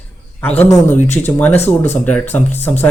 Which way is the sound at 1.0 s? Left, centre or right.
Left.